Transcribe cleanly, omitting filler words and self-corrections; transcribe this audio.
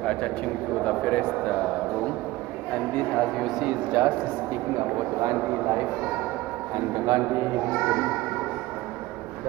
Attaching to the first room, and this, as you see, is just speaking about Gandhi life and Gandhi history.